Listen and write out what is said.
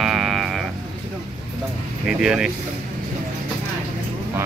Ini dia nih.